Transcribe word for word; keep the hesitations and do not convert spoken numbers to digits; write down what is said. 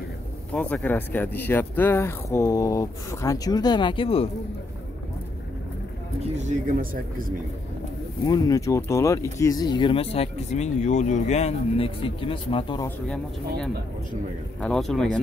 Toza kraska deyishyapti. Xo'p, qancha yurdi aka bu? Ikki yuz yigirma sakkiz ming. O'n uch o'rtoqlar, ikki yuz yigirma sakkiz ming yo'l yurgan Nexia ikkimiz. Motor ochilganmi, ochilmaganmi? Ochilmagan. Hali ochilmagan.